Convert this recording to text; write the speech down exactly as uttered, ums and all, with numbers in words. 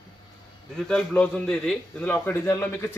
Digital blouse ఉంది ఇది. ఇందులో ఒక డిజైన్ లో మీకు.